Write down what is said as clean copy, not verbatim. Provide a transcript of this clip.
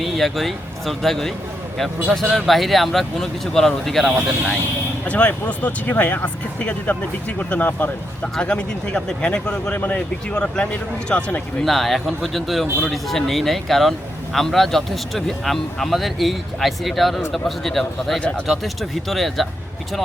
ইয়া করি, শ্রদ্ধা করি, কারণ প্রশাসনের বাইরে আমরা কোনো কিছু বলার অধিকার আমাদের নাই। আচ্ছা ভাই, প্রশ্ন হচ্ছে কি ভাই, আজকের থেকে যদি আপনি বিক্রি করতে না পারেন, তো আগামী দিন থেকে আপনি ভ্যানে করে করে মানে বিক্রি করার প্ল্যান এরকম কিছু আছে নাকি ভাই? না, এখন পর্যন্ত এরকম কোনো ডিসিশন নেই নাই, কারণ আমরা যথেষ্ট আমাদের এই আইসিডি টাওয়ারের উল্টা পাশে যেটা কথা, এটা যথেষ্ট ভিতরে, পিছনে।